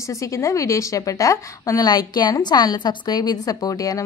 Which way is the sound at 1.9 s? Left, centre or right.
Left.